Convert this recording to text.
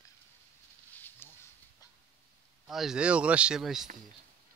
Ajdəyə uğraş yemək istəyir.